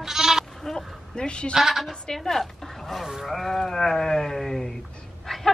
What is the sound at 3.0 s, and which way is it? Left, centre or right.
Speech, centre.